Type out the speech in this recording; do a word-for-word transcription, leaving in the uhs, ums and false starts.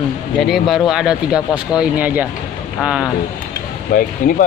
Jadi baru ada tiga posko ini aja. Ah. Baik, ini Pak.